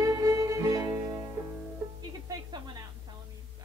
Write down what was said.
You could take someone out and tell them you.